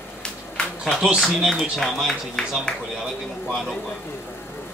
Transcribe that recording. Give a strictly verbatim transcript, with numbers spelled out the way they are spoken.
Kato siina nnyo kyamaanyi kyenyinza mukolera, abadde mukwano gwange.